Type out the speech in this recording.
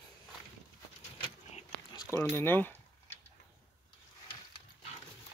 As colunas de neu.